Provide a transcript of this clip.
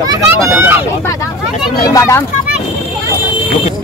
बादाम।